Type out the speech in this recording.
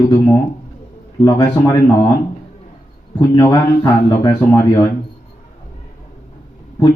Hudumo loge somari no on, punyogan tar loge somari oi.